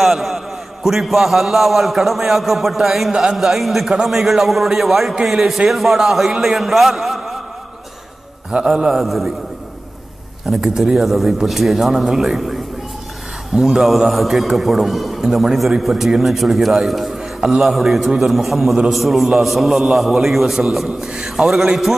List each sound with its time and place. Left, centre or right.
0.0 s a sound: centre
0.8 s a man's voice: centre
3.1 s a man's voice: centre
3.3 s a man's voice: centre
8.5 s a man's voice: centre
10.5 s a man's voice: centre
13.6 s a man's voice: centre